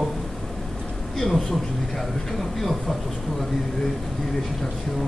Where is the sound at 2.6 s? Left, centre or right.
Centre.